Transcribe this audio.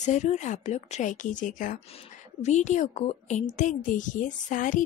ज़रूर आप लोग ट्राई कीजिएगा। वीडियो को एंड तक देखिए, सारी।